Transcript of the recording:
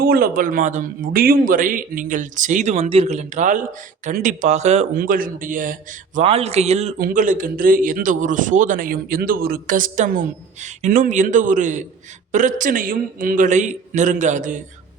அவ்வல் மாதம் முடியும் வரை நீங்கள் செய்து வந்தீர்கள் என்றால் கண்டிப்பாக உங்களினுடைய வாழ்க்கையில் உங்களுக்கென்று எந்த ஒரு சோதனையும் எந்த ஒரு கஷ்டமும் இன்னும் எந்த ஒரு பிரச்சனையும் உங்களை நெருங்காது.